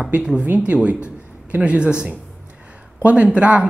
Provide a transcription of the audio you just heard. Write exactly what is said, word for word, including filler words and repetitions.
Capítulo vinte e oito, que nos diz assim: Quando entrar,